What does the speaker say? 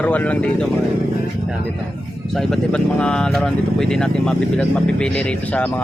Laruan lang dito mga yan dito. Sa iba't ibang mga laruan dito pwede natin mabibili at mapipili rito sa mga.